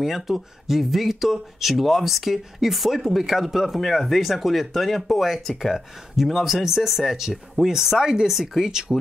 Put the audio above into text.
De Victor Shklovsky e foi publicado pela primeira vez na coletânea Poética, de 1917. O ensaio desse crítico